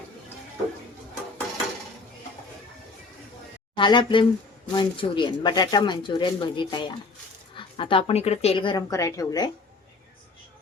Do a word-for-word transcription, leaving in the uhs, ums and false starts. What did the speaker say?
झालं आपले मंचुरियन, बटाटा मंचुरियन भजी तयार. आता आपण इकडे तेल गरम करायला ठेवलंय.